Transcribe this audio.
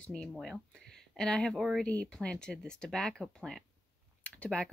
Neem oil, and I have already planted this tobacco plant. Tobacco.